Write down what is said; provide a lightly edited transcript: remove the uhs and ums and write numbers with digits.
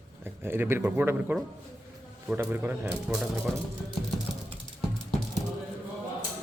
এটা বের করো, পুরোটা বের করো, পুরোটা বের করেন, হ্যাঁ পুরোটা বের করেন।